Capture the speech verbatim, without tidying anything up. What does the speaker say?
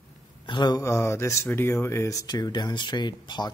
Hello, uh, this video is to demonstrate Pocket.